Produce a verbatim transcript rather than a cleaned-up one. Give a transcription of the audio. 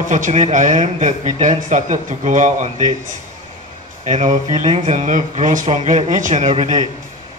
Fortunate I am that we then started to go out on dates, and our feelings and love grow stronger each and every day.